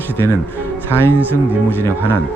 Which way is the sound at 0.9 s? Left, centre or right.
Left.